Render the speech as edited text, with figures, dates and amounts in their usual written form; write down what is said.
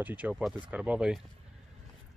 Płacicie opłaty skarbowej.